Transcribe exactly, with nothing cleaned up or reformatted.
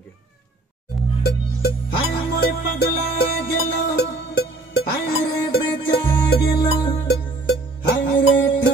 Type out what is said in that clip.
हाय मोय पगला गेलो, हाय रे बेचा गेलो, हाय रे।